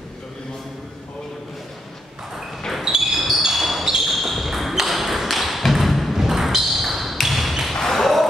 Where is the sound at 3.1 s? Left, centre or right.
Centre.